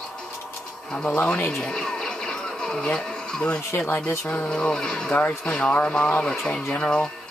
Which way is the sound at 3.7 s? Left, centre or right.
Left.